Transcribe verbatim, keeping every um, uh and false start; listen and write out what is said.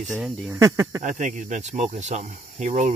He's an Indian. I think he's been smoking something. He rode.